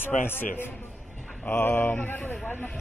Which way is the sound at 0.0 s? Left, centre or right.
Left.